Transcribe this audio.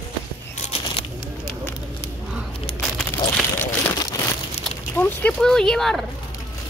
Vamos, ¿qué puedo llevar?